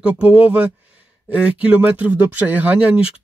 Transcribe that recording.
Tylko połowę kilometrów do przejechania niż